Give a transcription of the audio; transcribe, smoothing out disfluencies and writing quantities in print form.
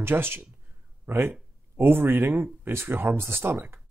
Ingestion, right? Overeating basically harms the stomach.